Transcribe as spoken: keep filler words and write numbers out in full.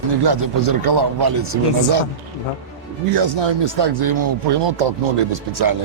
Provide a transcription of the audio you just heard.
Не глядя по зеркалам, валит себе назад. Да. Ну, я знаю места, где ему, ему толкнули бы специально.